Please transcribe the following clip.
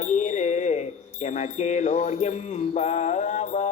எமக்கேலோர் எம்பாவாய்.